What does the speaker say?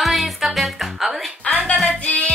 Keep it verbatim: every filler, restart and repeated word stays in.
前に使ったやつか。危ね。あんたたち。